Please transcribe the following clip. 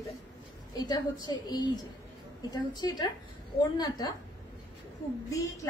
এটা হচ্ছে এই যে, এটা হচ্ছে এটার ওড়নাটা, খুবই।